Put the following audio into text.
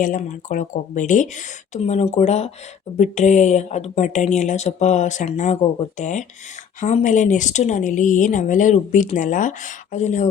ಎಲ್ಲ ಮಾಡ್ಕೊಳ್ಳೋಕೆ ಹೋಗಬೇಡಿ. ತುಂಬಾ ಕೂಡ ಬಿಟ್ಟರೆ ಅದು ಬಟಾಣಿ ಎಲ್ಲ ಸ್ವಲ್ಪ ಸಣ್ಣಾಗೋಗುತ್ತೆ. ಆಮೇಲೆ ನೆಕ್ಸ್ಟು ನಾನಿಲ್ಲಿ ಏನು ಅವೆಲ್ಲ ರುಬ್ಬಿದ್ನಲ್ಲ ಅದನ್ನು.